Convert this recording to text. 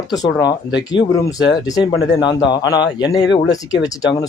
சொல்றான், இந்த cube ரூம்ஸை design பண்ணதே நான் தான், ஆனா என்னையவே உள்ள சிக்க வச்சுட்டாங்கன்னு.